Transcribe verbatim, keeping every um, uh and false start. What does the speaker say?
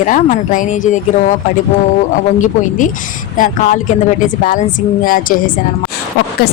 మన డ్రైనేజీ దగ్గర పడిపో వంగిపోయింది. కాలు కింద పెట్టేసి బ్యాలెన్సింగ్ చేసేసాను అనమాట. ఒక్క.